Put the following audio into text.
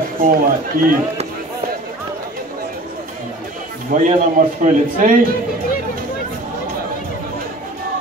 Школа и военно-морской лицей.